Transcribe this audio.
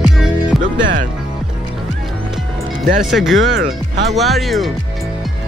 Look there. There's a girl. How are you?